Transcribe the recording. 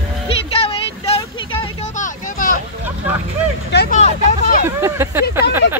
Keep going, no, keep going, go back, go back. Go back, go back. Keep going.